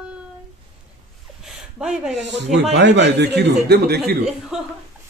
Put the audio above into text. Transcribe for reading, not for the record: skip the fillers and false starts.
バイバイがね、こうすごい、バイバイできる。でもできる。